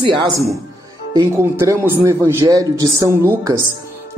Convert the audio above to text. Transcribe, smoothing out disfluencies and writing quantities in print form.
Entusiasmo. Encontramos no Evangelho de São Lucas.